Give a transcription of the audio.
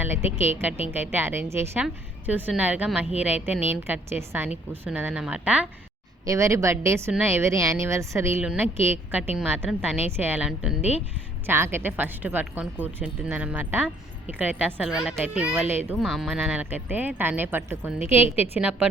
అయితే cake cutting అయితే arrange చేసాం. చూస్తున్నారుగా, మహీర్ అయితే నేను కట్ చేస్తా అని కూర్చున్నదన్నమాట. ఎవరి బర్త్డేస్ ఉన్నా, ఎవరి యానివర్సరీలు ఉన్నా కేక్ కటింగ్ మాత్రం తనే చేయాలంటుంది. చాక్ అయితే ఫస్ట్ పట్టుకొని కూర్చుంటుంది అనమాట. ఇక్కడైతే అసలు వాళ్ళకైతే ఇవ్వలేదు, మా అమ్మ నాన్నలకైతే తనే పట్టుకుంది. కేక్ తెచ్చినప్పటి.